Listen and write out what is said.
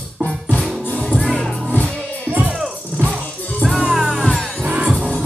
3, 2, 9.